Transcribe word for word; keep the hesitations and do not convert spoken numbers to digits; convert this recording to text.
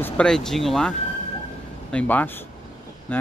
Os predinhos lá, lá embaixo, né?